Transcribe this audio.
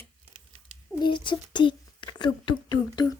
Tik tik tuk tuk tuk tuk.